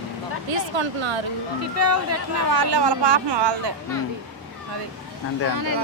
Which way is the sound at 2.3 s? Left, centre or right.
Right.